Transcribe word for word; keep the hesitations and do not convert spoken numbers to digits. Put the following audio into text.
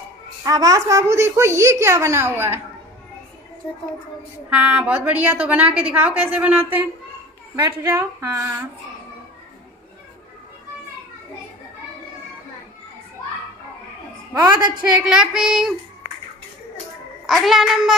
आभास बाबू देखो ये क्या बना हुआ है। हाँ बहुत बढ़िया, तो बना के दिखाओ कैसे बनाते हैं। बैठ जाओ। हाँ बहुत अच्छे, क्लैपिंग। अगला नंबर।